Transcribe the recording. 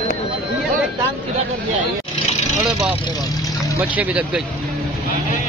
अरे बाप रे बाप, मच्छी भी दब गई।